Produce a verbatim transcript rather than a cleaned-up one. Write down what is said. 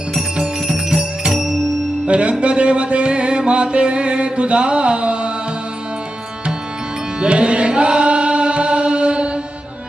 रंगदेवते माते तुझा जय जयकार.